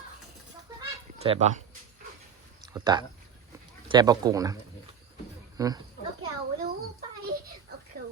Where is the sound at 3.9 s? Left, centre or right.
Centre.